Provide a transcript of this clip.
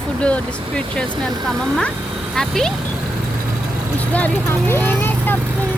Food distribute చేసినందుకు అమ్మమ్మ happy. Are you happy?